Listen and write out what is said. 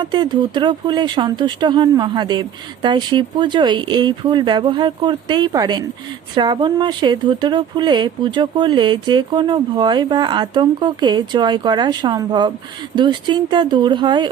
মতে ধুতরো ফুলে সন্তুষ্ট হন মহাদেব, তাই শিব পুজোয় এই ফুল ব্যবহার করতেই পারেন। শ্রাবণ মাসে ধুতরো ফুলে পুজো করলে যে কোনো ভয় বা আতঙ্ককে জয় করা সম্ভব, দুশ্চিন্তা দূর হয়।